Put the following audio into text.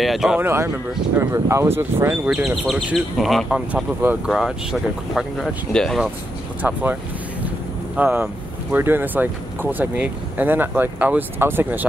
I dropped. Oh no, I remember. I was with a friend. We were doing a photo shoot on top of a garage, like a parking garage. Yeah. On the top floor. We were doing this like cool technique, and then like I was taking the